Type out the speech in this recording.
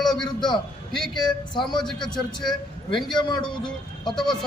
ವಿರುದ್ಧ ಟೀಕೆ, ಸಾಮಾಜಿಕ ಚರ್ಚೆ, ವ್ಯಂಗ್ಯ ಮಾಡುವುದು ಅಥವಾ.